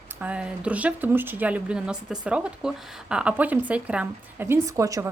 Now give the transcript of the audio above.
Дружив, тому що я люблю наносити сироватку, а потім цей крем. Він скочувався.